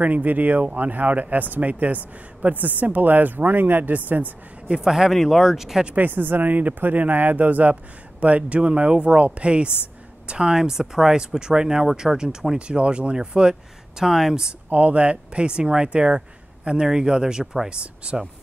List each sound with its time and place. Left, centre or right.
0.0 s speech: right
4.6 s speech: centre
5.9 s speech: right; by 14.5 s centre
14.7 s speech: right